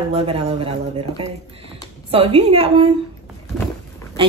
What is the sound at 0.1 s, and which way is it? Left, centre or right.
Speech, centre.